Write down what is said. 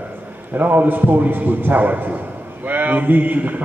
And all this police brutality. We need you to come.